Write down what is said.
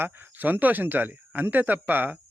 సంతోషించాలి, అంతే తప్ప.